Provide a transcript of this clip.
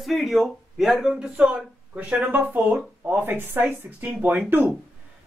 This video, we are going to solve question number 4 of exercise 16.2.